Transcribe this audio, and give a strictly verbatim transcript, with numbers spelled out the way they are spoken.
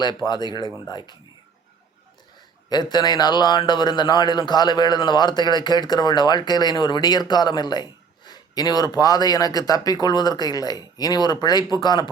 பாதைகளை உண்டாக்கினீர். எத்தனை நல்ல ஆண்டவர்! இந்த நாளிலும் காலை வேளையில் இந்த வார்த்தைகளை கேட்கிறவர்களுடைய வாழ்க்கையில் இனி ஒரு விடியற்காலம் இல்லை. இனி ஒரு பாதை எனக்கு தப்பிக்கொள்வதற்கு இல்லை. இனி ஒரு பிழைப்புக்கான.